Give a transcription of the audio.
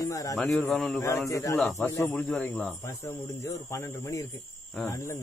மணி ஒரு 11 இருக்குங்களா? பஸ் முடிஞ்சு வரீங்களா? பஸ் முடிஞ்சு ஒரு 12 மணி இருக்கு. நல்ல.